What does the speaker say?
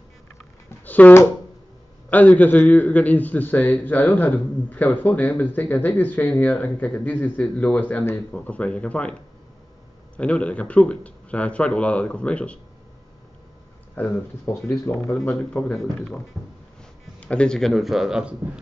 So, and you can easily say, so I don't have to care about folding, but I can take this chain here, I can calculate this is the lowest energy conformation I can find. I know that, I can prove it. So I've tried all other conformations. I don't know if it's possible this long, but you probably can do it this one. At least you can do it for up.